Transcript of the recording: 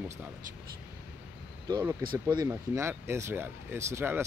Nada, chicos. Todo lo que se puede imaginar es real. Es real.